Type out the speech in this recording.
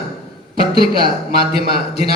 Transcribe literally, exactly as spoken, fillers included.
ಪತ್ರಿಕಾ ಮಾಧ್ಯಮ ದಿನ.